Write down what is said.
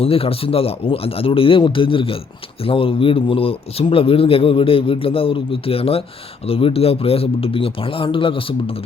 முதலே கிடச்சிருந்தா தான் அதோட இதே உங்களுக்கு தெரிஞ்சிருக்காது. இதெல்லாம் ஒரு வீடு சிம்பிளாக வீடுன்னு கேட்கும், வீட்டில் இருந்தால் ஒரு தெரியாது. ஆனால் அந்த வீட்டுக்காக பிரயாசப்பட்டிருப்பீங்க, பல ஆண்டுகளாக கஷ்டப்பட்டுருக்கலாம்.